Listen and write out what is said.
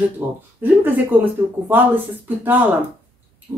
Житло. Жінка, з якою ми спілкувалися, спитала.